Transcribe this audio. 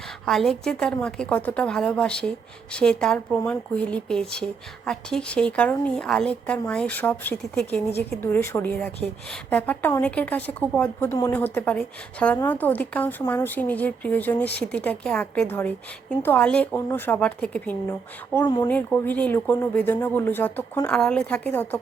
আলেক যে তার মাকে কতটা ভালোবাসে সে তার প্রমাণ কুহেলি পেয়েছে। আর ঠিক সেই কারণেই আলেক তার মায়ের সব স্মৃতি থেকে নিজেকে দূরে সরিয়ে রাখে। ব্যাপারটা অনেকের কাছে খুব অদ্ভুত মনে হতে পারে। সাধারণত অধিকাংশ মানুষই নিজের প্রিয়জনের স্মৃতিটাকে আঁকড়ে ধরে, কিন্তু আলেক অন্য সবার থেকে ভিন্ন। ওর মনের গভীরে লুকোনো বেদনাগুলো যতক্ষণ আড়ালে থাকে ততক্ষণ।